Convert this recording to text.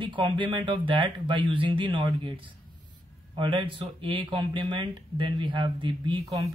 The complement of that by using the NOT gates. Alright, so A complement, then we have the B complement.